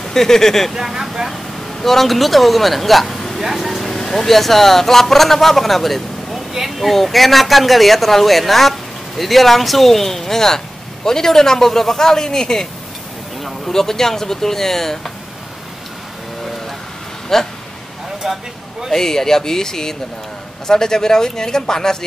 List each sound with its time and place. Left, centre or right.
0.0 s speech: centre
0.7 s speech: centre
1.3 s speech: centre
6.3 s speech: centre
17.3 s speech: centre
18.2 s a sound: centre
18.9 s speech: centre